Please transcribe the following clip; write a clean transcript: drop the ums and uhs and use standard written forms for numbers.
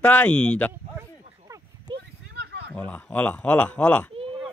Ainda. Olha lá, olha lá, olha lá, olha lá.